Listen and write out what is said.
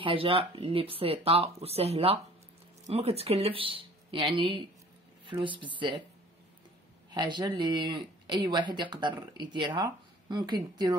حاجة اللي بسيطة وسهلة وما كتكلفش يعني فلوس بزاف، حاجة اللي اي واحد يقدر يديرها. ممكن ديروا.